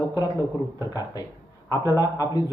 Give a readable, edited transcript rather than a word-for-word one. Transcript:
लवकरात लवकर उत्तर काढता येईल. आपल्याला आपली.